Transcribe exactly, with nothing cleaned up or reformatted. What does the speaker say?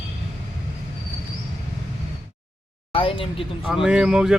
काय नेमकी तुमची मागणी? आम्ही मौजे.